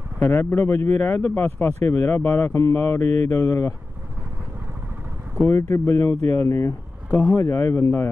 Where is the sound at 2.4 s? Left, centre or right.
Left.